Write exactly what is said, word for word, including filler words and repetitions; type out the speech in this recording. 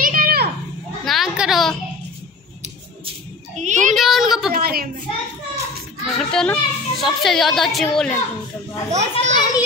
ना करो तुम जो उनको पकड़ते हो ना, सबसे ज्यादा अच्छे वो हैं।